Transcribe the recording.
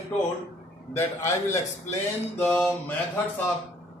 Told that I will explain the methods of